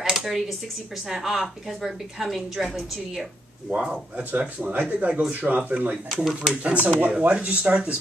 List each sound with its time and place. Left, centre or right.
0.0 s a sound: centre
1.0 s a woman's voice: centre
3.7 s speech: centre
4.2 s speech: right
6.1 s speech: centre
6.5 s speech: right